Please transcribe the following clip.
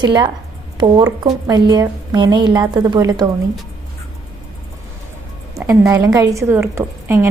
ചില പോർക്കും വലിയ മെനയില്ലാത്തതുപോലെ തോന്നി. എന്തായാലും കഴിച്ചു തീർത്തു. എങ്ങനെ.